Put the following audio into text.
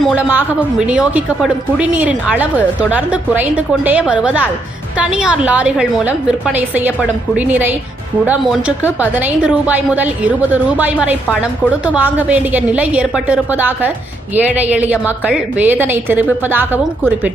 மூலமாகவும் விநியோகிக்கப்படும் குடிநீரின் அளவு தொடர்ந்து குறைந்து கொண்டே வருவதால் தனியார் லாரிகள் மூலம் விற்பனை செய்யப்படும் குடிநீரை குடம் ஒன்றுக்கு 15 ரூபாய் முதல் 20 ரூபாய் வரை பணம் கொடுத்து வாங்க வேண்டிய நிலை ஏற்பட்டிருப்பதாக ஏழை எளிய மக்கள் வேதனை தெரிவிப்பதாகவும் குறிப்பிட்டார்.